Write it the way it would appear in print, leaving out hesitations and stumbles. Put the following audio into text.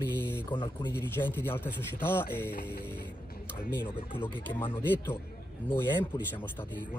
Con alcuni dirigenti di altre società, e almeno per quello che mi hanno detto, noi Empoli siamo stati una